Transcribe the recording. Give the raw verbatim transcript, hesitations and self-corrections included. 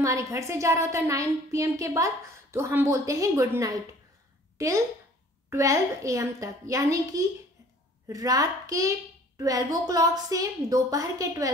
हमारे घर से जा रहा होता है nine P M के बाद, तो हम बोलते हैं good night till twelve A M तक, यानी कि रात के ट्वेल्व ओ क्लॉक से दोपहर के ट्वेल्व।